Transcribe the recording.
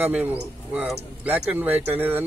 మేము black and white అనేదాన్ని.